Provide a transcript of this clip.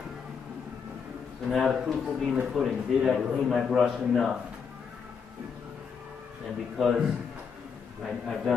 So now the proof will be in the pudding. Did I clean my brush enough? And because I've done